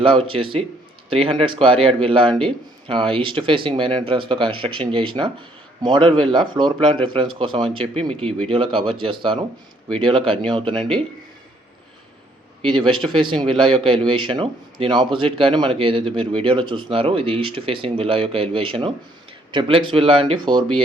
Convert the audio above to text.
Villa వచ్చేసి 300 square yard villa అండి. East facing main ఎంట్రన్స్తో construction చేసిన model villa. Floor plan reference కోసం అని చెప్పి మీకు ఈ వీడియోలో కవర్ చేస్తాను. వీడియోలో కంటిన్యూ అవుతుందండి. ఇది west facing villa యొక్క ఎలివేషను. దీని ఆపోజిట్గానే మనకి ఏదైతే మీరు వీడియోలో చూస్తున్నారో, ఇది east facing villa యొక్క elevation. Triplex villa అండి, 4 BHK.